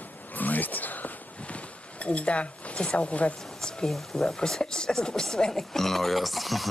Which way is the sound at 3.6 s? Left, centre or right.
Centre.